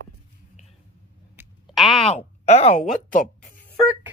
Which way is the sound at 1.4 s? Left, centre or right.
Centre.